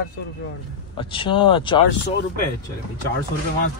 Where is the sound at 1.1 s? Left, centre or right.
Centre.